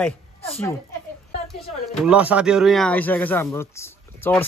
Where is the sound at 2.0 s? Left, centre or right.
Centre.